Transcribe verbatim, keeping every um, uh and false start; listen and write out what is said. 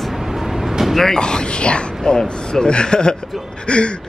Nice. Oh yeah. Oh, I'm so.